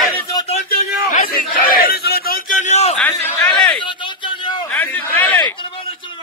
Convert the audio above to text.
దౌర్జన్యం. నశించాలి. దౌర్జన్యం. నశించాలి. దౌర్జన్యం. నశించాలి.